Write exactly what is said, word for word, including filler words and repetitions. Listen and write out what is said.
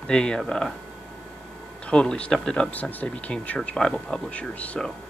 They have uh, totally stepped it up since they became Church Bible Publishers. So.